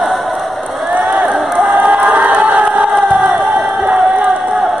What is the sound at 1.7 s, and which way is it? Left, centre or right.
Crowd, right.